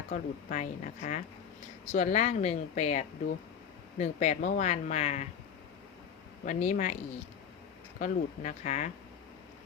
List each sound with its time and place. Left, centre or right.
0.1 s speech: left
6.4 s speech: left